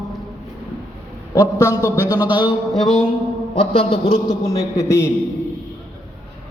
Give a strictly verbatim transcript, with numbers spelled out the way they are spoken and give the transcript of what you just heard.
অত্যন্ত বেদনাদায়ক এবং অত্যন্ত গুরুত্বপূর্ণ একটি দিন।